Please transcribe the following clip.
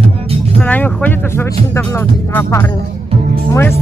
За нами ходят уже очень давно два парня. Мы